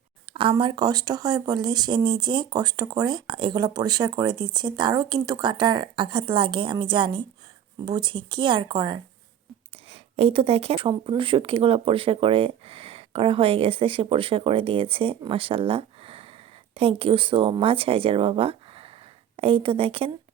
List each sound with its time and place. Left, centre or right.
0.3 s speech: centre